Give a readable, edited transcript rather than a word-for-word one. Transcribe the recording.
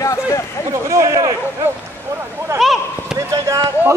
Slim zijn daar.